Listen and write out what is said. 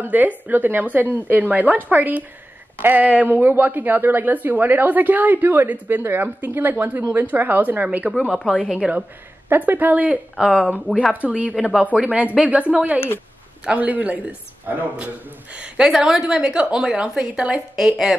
This lo teníamos in my lunch party. And when we were walking out, they were like, let's do you want it? I was like, yeah, I do. And it's been there. I'm thinking like once we move into our house in our makeup room, I'll probably hang it up. That's my palette. We have to leave in about 40 minutes. Babe, yo así me voy a ir. I'm leaving like this. I know, but let's go. Guys, I don't want to do my makeup. Oh my god, I'm feíta life AF.